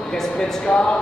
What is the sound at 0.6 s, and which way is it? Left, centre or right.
Speech, centre.